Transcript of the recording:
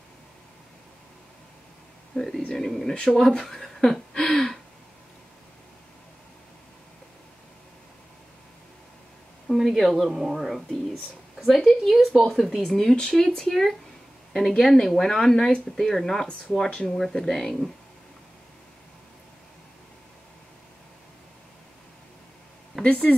These aren't even going to show up. I'm going to get a little more of these because I did use both of these nude shades here, and again they went on nice, but they are not swatching worth a dang. This is